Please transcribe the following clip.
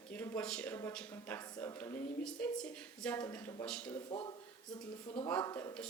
Такий робочий контакт з управлінням юстиції, взяти у них робочий телефон, зателефонувати, уточнити.